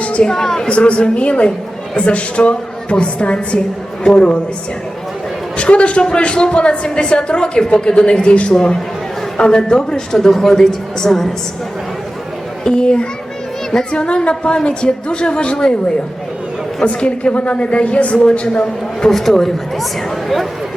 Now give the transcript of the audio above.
Зрозуміли, за що повстанці боролися. Шкода, що пройшло понад 70 років, поки до них дійшло. Але добре, що доходить зараз. І національна пам'ять є дуже важливою, оскільки вона не дає злочинам повторюватися.